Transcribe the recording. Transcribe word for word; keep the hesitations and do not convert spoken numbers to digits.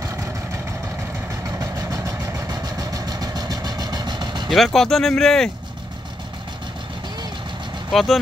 এবার কত নেম রে? কত?